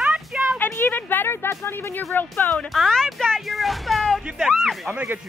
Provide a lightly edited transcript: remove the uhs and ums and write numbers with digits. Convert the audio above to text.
Gotcha! And even better, that's not even your real phone. I've got your real phone. Give that to me. I'm going to get you